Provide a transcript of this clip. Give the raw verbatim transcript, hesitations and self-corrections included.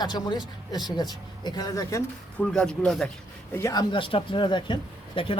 কাঁচামরিচ এসে গেছে। এখানে দেখেন ফুল গাছগুলো দেখেন, এই যে আম গাছটা আপনারা দেখেন, দেখেন।